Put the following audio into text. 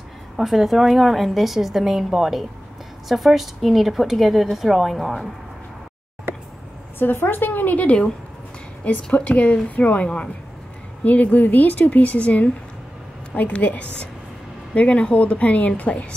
are for the throwing arm, and this is the main body. So first, you need to put together the throwing arm. So the first thing you need to do is put together the throwing arm. You need to glue these two pieces in like this. They're going to hold the penny in place.